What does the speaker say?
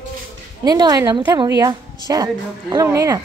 Neb nrog lawv mus thaij movie os, sab, looj neb na.